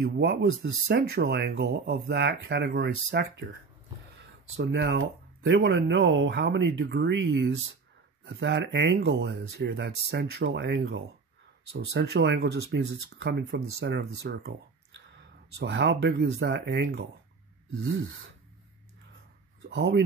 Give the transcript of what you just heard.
What was the central angle of that category sector? So now they want to know how many degrees that that angle is here, that central angle. So central angle just means it's coming from the center of the circle. So how big is that angle? Ugh. All we